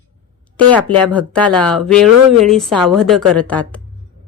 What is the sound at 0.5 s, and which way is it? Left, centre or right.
Speech, centre.